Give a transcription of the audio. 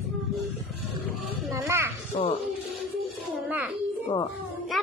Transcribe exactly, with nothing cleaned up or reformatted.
Mama. Po. Mama. Po.